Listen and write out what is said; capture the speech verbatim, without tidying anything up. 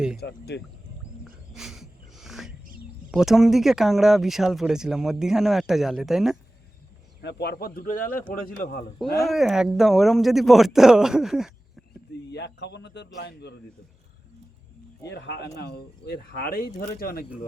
চারটে। প্রথম দিকে কাঁকড়া বিশাল পড়েছিল, মধ্যিখানেও একটা জালে, তাই না? হ্যাঁ, পরপর দুটো জালে পড়েছিল ভালো। ও একদম ওরম যদি পড়তো এক খাবার না তোর লাইন করে দিত। এর না, এর হাড়েই ধরেছে অনেকগুলো।